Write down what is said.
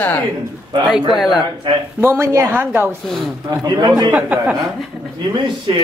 太快了，我们也很高兴。你们写。